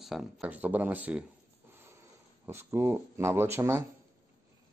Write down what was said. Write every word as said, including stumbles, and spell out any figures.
Sem. Takže zoberieme si dosku, navlečeme.